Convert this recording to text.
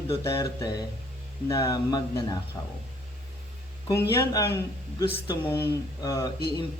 Duterte na magnanakaw. Kung yan ang gusto mong i.